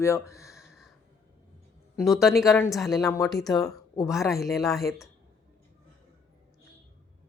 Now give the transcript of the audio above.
नूतनीकरण झालेला मठ इथं उभा राहिलेला आहेत.